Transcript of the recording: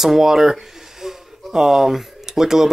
Some water, look a little bit.